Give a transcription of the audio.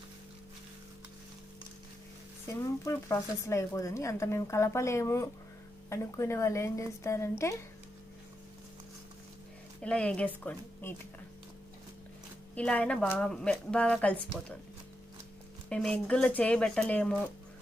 Simple ప్రాసెస్లో అయిపోతుంది. అంత మేము కలపలేము అనుకునే వాళ్ళు ఏం చేస్తారంటే ఇలా ఎగేసుకోండి నీట్గా. ఇలా అయినా బాగా బాగా కలిసిపోతుంది. మేము ఎగ్గులో చేయబెట్టలేము.